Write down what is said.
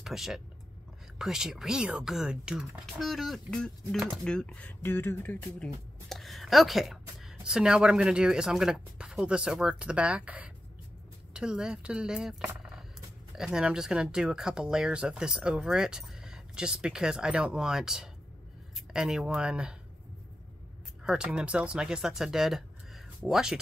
Push it. Push it real good. Do, do, do, do, do, do, do, do, do, do, do. Okay, so now what I'm going to do is I'm going to pull this over to the back, to left, to left. And then I'm just going to do a couple layers of this over it, just because I don't want anyone hurting themselves. And I guess that's a dead washi.